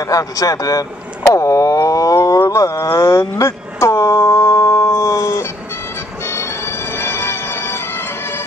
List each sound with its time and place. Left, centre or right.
0.0 s speech: left
1.3 s a sound: left
6.2 s music: left